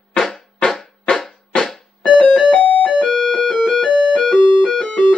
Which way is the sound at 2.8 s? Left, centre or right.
Left.